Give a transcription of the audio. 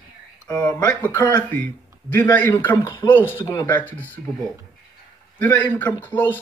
Mike McCarthy did not even come close to going back to the Super Bowl. Did not even come close.